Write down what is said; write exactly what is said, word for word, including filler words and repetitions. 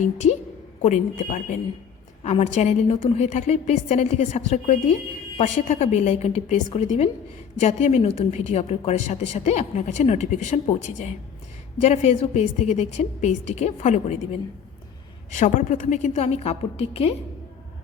কাটিংটি করে নিতে পারবেন। আমার চ্যানেলে নতুন হয়ে থাকলে প্লিজ চ্যানেলটিকে সাবস্ক্রাইব করে দিয়ে পাশে থাকা বেল আইকনটি প্রেস করে দিবেন, যাতে আমি নতুন ভিডিও আপলোড করার সাথে সাথে আপনার কাছে নোটিফিকেশান পৌঁছে যায়। যারা ফেসবুক পেজ থেকে দেখছেন, পেজটিকে ফলো করে দিবেন। সবার প্রথমে কিন্তু আমি কাপড়টিকে